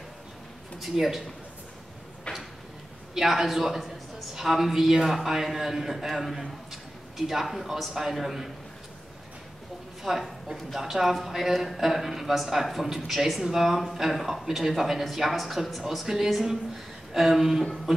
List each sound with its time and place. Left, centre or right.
0.7 s speech: centre
2.3 s a sound: left
3.2 s a man's voice: centre
10.0 s a man's voice: centre